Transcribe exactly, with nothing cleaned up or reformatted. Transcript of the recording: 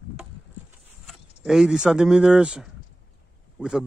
eighty centimeters with a